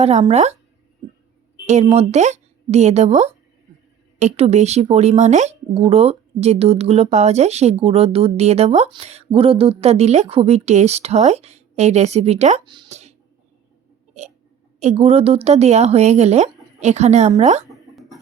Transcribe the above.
আর আমরা এর মধ্যে দিয়ে দেব একটু বেশি পরিমাণে গুঁড়ো যে দুধগুলো পাওয়া যায় সেই গুঁড়ো দুধ দিয়ে দেবো। গুঁড়ো দুধটা দিলে খুবই টেস্ট হয় এই রেসিপিটা। এই গুঁড়ো দুধটা দেওয়া হয়ে গেলে এখানে আমরা